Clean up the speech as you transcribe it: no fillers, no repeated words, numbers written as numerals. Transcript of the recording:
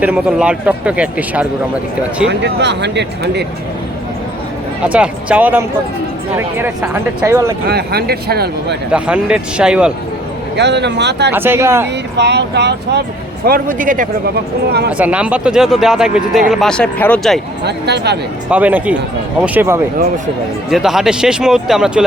এর মতন লাল টকটকে একটি ষাঁড় গরু আমরা দেখতে পাচ্ছি। 100 বা 100 100। আচ্ছা, চাওয়া দাম কত? 100 সাইওয়াল নাকি? হ্যাঁ, 100 সাড়ে বাবা এটা। এটা 100 সাইওয়াল। কেন না মাথার আচ্ছা, পাও টাও সব সর্বদিকে দেখো রে বাবা, কোনো আমার। আচ্ছা, নাম্বার তো যেহেতু দেওয়া থাকবে, যদি এগুলো বাসায় ফেরত যায়? তাহলে পাবে। পাবে নাকি? হ্যাঁ, পাবে। অবশ্যই পাবে। অবশ্যই পাবে। যেহেতু হাটের শেষ মুহূর্তে আমরা চলে।